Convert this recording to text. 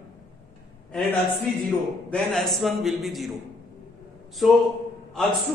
and X3 0, then S1 will be 0. So X2